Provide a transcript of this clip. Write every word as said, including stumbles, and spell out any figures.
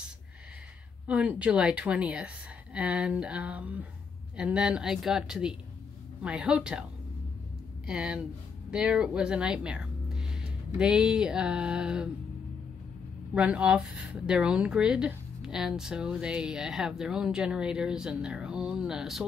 On July twentieth, and um, and then I got to the my hotel, and there was a nightmare. They uh, run off their own grid, and so they have their own generators and their own uh, solar.